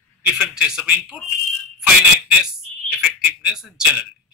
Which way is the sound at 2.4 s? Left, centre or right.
Centre.